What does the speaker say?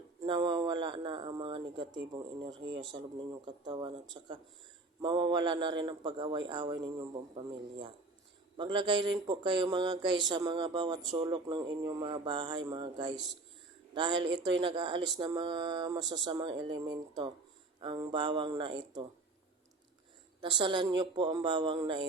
Nawawala na ang mga negatibong enerhiya sa loob ninyong katawan at saka mawawala na rin ang pag-away-away ninyong buong pamilya. Maglagay rin po kayo, mga guys, sa mga bawat sulok ng inyong mga bahay, mga guys. Dahil ito'y nag-aalis ng mga masasamang elemento, ang bawang na ito. Dasalan niyo po ang bawang na ito.